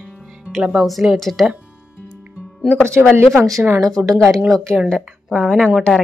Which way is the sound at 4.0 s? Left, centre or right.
Right.